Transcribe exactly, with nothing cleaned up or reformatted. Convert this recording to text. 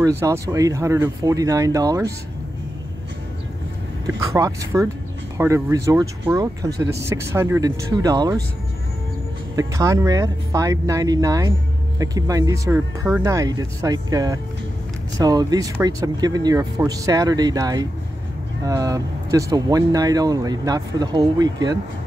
Is also eight hundred forty-nine dollars. The Croxford, part of Resorts World, comes in at six hundred two dollars. The Conrad, five ninety-nine. I keep in mind these are per night. It's like, uh, so these rates I'm giving you are for Saturday night, uh, just a one night only, not for the whole weekend.